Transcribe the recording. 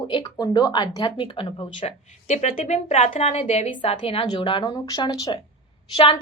એક ઊંડો આધ્યાત્મિક અનુભવ છે. તે પ્રતિબિંબ, પ્રાર્થના અને દૈવી સાથેના જોડાણોનો ક્ષણ છે. શાંતિ.